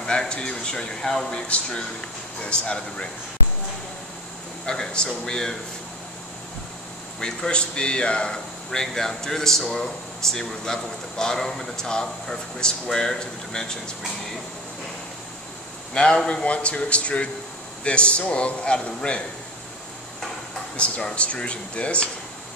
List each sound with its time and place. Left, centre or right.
0.0 s speech: centre
2.4 s a man's voice: centre
4.6 s speech: centre
7.2 s speech: centre
15.9 s a man's voice: centre
20.7 s a man's voice: left